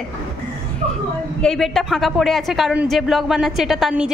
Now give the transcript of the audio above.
এই বেডটা ফাঁকা পড়ে আছে, কারণ যে ব্লগ বানাচ্ছে এটা তার নিজের।